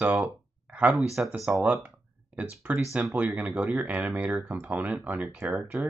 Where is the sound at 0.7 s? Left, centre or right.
Centre.